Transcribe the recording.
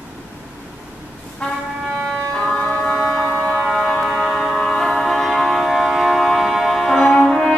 (no speech)